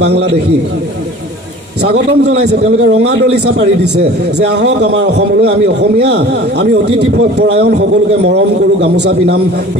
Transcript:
বাংলাদেশীক স্বাগতম জনাইছে। তেওঁলোকে ৰঙা দলিচা পাৰি দিছে যে আহক আমাৰ অসমলৈ, আমি অসমীয়া, আমি অতিথি পৰায়ণ, সকলোকে মৰম কৰোঁ, গামোচা পিন্ধাম।